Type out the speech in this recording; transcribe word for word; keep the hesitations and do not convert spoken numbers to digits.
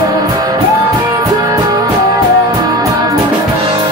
Hate to hate no more.